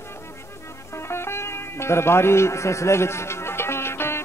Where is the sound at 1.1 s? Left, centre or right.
Left.